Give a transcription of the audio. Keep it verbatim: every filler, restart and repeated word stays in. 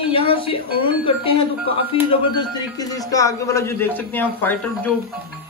यहाँ से ऑन करते हैं तो काफी जबरदस्त तरीके से इसका आगे वाला जो देख सकते हैं आप फाइटर जो।